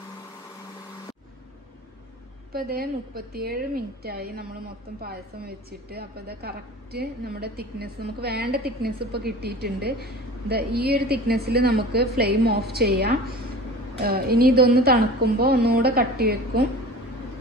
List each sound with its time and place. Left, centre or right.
2.5 s a woman's voice: right